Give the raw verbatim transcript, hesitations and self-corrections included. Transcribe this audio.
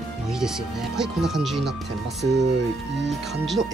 もういいですよね。はい、こんな感じになってます。いい感じの。